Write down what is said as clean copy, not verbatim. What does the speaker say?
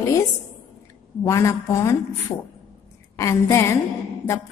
Is 1 upon 4. And then the